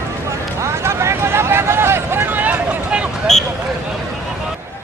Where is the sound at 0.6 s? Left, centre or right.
Right; by 3.0 s centre.